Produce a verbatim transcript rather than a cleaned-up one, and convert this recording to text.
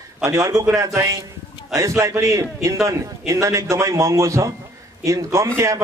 अनि अर्को कुरा चाहिँ यसलाई पनि इन्धन इन्धन एकदमै महँगो छ। इन कम्तीमा।